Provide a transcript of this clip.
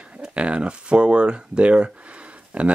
and a forward there, and